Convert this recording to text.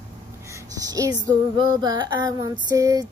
She's the robot I wanted.